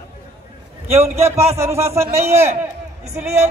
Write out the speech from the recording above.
कि उनके पास अनुशासन नहीं है, इसलिए।